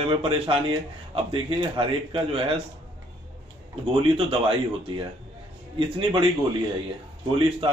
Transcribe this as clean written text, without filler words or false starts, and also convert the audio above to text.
में परेशानी है। अब देखिए, हर एक का जो है गोली तो दवाई होती है, इतनी बड़ी गोली है ये गोली।